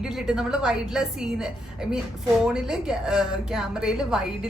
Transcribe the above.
വൈഡിലിട്ട് നമ്മൾ വൈഡിലെ scene, I mean ഫോണില് ക്യാമറയിൽ വൈഡിൽ.